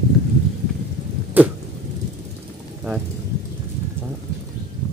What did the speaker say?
Rồi. Đó.